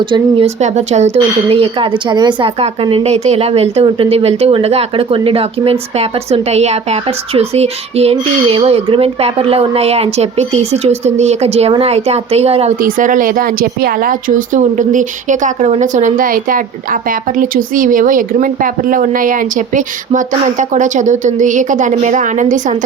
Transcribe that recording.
కూర్చొని news paper చదువుతూ ఉంటుంది. ఇక అది చదివేశాక అక్కడ నుండి అయితే ఇలా వెళ్తూ ఉంటుంది. వెళ్తూ ఉండగా అక్కడ కొన్ని డాక్యుమెంట్స్ పేపర్స్ ఉంటాయి. ఆ పేపర్స్ చూసి ఏంటి ఇవేవో అగ్రిమెంట్ పేపర్లో ఉన్నాయా అని చెప్పి తీసి చూస్తుంది. ఇక జీవన అయితే అత్తయ్య గారు అవి తీసారో లేదో అని చెప్పి అలా చూస్తూ ఉంటుంది. ఇక అక్కడ ఉన్న సునంద అయితే ఆ పేపర్లు చూసి ఇవేవో అగ్రిమెంట్ పేపర్లో ఉన్నాయా అని చెప్పి మొత్తం అంతా కూడా చదువుతుంది. ఇక దాని మీద ఆనంది సంతకం.